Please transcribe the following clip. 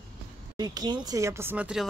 Прикиньте, я посмотрела.